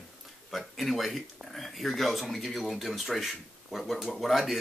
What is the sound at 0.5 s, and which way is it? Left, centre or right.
Speech, centre.